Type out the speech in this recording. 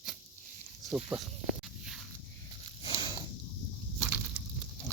Super.